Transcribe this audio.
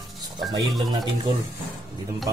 So, kamayin lang natin, kol. Hindi naman.